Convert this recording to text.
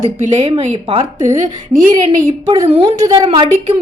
அது பிலேயாமை பார்த்து, நீர் என்னை இப்பொழுது 3 தரம் அடிக்கும்.